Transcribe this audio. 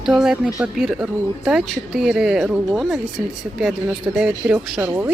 Туалетний папір Рута, 4 рулона, 85,99, трьохшаровий.